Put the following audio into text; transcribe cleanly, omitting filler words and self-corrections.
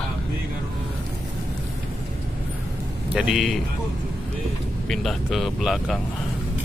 Jadi pindah ke belakang.